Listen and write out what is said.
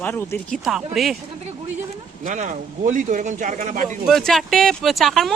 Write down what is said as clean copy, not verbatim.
আর ওদের কি তাপরে। না না, গলি তো এরকম চারখানা বাটির মতো। চারটে চাকার।